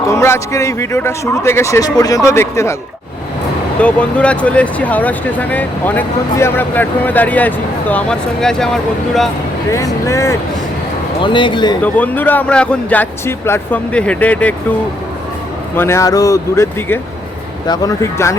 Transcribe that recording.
তোমরা আজকের এই ভিডিওটা শুরু থেকে শেষ পর্যন্ত দেখতে থাকো। তো বন্ধুরা, চলে এসেছি হাওড়া স্টেশনে। অনেকক্ষণ দিয়ে আমরা প্ল্যাটফর্মে দাঁড়িয়ে আছি। তো আমার সঙ্গে আছে আমার বন্ধুরা। ট্রেন লেট, অনেক লেট। তো বন্ধুরা, আমরা এখন যাচ্ছি প্ল্যাটফর্ম দিয়ে হেঁটে হেঁটে একটু মানে আরও দূরের দিকে। তো এখনও ঠিক জানি।